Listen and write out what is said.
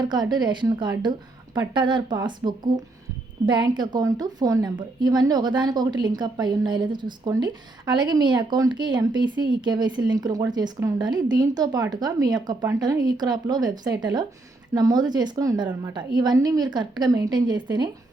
Card, ration card, pattadar passbook, bank account, phone number ఇవన్నీ ఒకదానికొకటి link up అయి ఉన్నాయో లేదో చూసుకోండి. అలాగే మీ అకౌంట్కి ఎంపీసీ, ఈకేవైసీ లింక్ను కూడా చేసుకుని ఉండాలి. దీంతో పాటుగా మీ యొక్క పంటను ఈ క్రాప్లో వెబ్సైట్లో నమోదు చేసుకుని ఉండాలన్నమాట. ఇవన్నీ మీరు కరెక్ట్గా మెయింటైన్ చేస్తేనే.